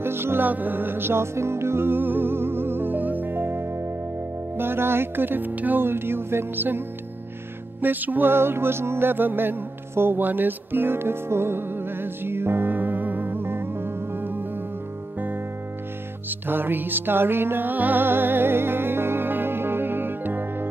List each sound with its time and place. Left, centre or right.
0.0 s music: right
0.5 s music: right
4.6 s speech: right
7.8 s music: right
16.3 s music: right